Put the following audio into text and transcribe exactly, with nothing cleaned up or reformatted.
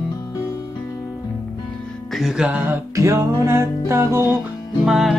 그가 변했다고 말.